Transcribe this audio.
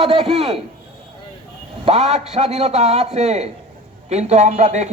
দেখি বাক স্বাধীনতা আছে, কিন্তু আমরা দেখি।